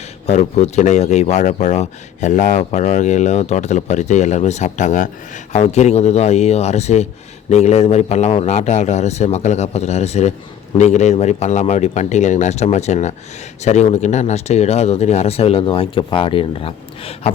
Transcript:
பருப்பு, திணை வகை, வாழைப்பழம், எல்லா பழ வகைகளும் தோட்டத்தில் பறித்து எல்லாருமே சாப்பிட்டாங்க. அவன் கீரிங்க வந்ததும், ஐயோ அரசே, நீங்களே இது மாதிரி பண்ணலாமா? ஒரு நாட்டை ஆள்ற அரசு, மக்களை காப்பாற்றுற அரசு, நீங்களே இது மாதிரி பண்ணலாமா? இப்படி பண்ணிட்டீங்களே, எனக்கு நஷ்டமாச்சு என்ன? சரி, உனக்கு என்ன நஷ்ட ஈடோ அது வந்து நீ அரசவையில் வந்து வாங்கிக்கப்பா அப்படின்றான்.